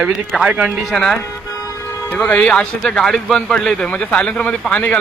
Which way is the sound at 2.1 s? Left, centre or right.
Centre.